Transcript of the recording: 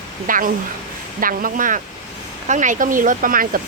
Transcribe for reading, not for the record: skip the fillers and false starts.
ดัง ดังมากๆ ข้างในก็มีรถประมาณเกือบ